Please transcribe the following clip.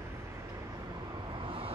(no speech)